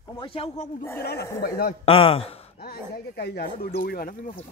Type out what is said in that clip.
Có mỗi xéo không chút cái đấy là không bị thôi. À. Đó, anh thấy cái cây giờ nó đuôi đuôi rồi nó mới phục.